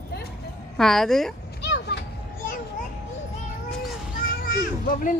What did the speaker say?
હા, તો બબલી.